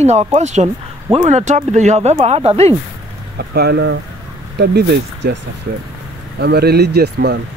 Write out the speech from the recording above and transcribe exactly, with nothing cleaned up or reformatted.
Our question, wewe na Tabitha, you have ever had a thing? Hapana, Tabitha is just a friend. I'm a religious man.